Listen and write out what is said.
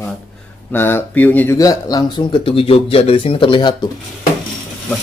Nah, view-nya juga langsung ke Tugu Jogja, dari sini terlihat tuh. Mas.